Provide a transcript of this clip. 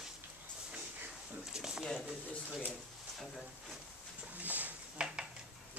Yeah, there's three. Okay.